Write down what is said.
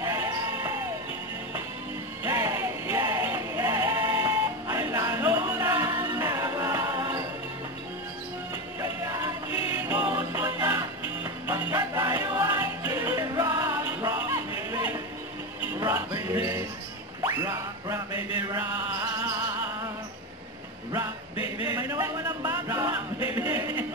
Ay lalo na never. Kaya ibuhos mo na pagka tayo ay rock, rock, baby, rock, baby, rock, rock, baby, rock, rock, baby. May nawawalang bata. Rock, baby.